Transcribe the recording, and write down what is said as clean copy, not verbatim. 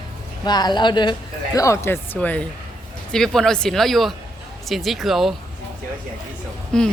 ว่าเราเด้อแล้วออกจะสวยสิไปปนเอาสินแล้วอยู่สินสีเขียว เสียวเสียที่สุด อืม